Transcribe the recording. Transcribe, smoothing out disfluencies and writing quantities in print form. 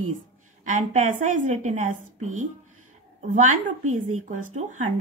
And paisa is written as P. 1 rupee is equals to 100.